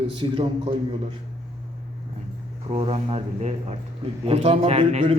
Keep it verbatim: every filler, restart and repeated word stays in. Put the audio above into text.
Sidron koymuyorlar. Yani programlar bile artık ya internette Kurtarma bölüm.